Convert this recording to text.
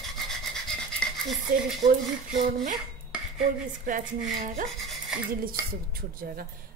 इससे भी कोई भी फ्लोर में कोई भी स्क्रैच नहीं आएगा, इजीली छूट जाएगा।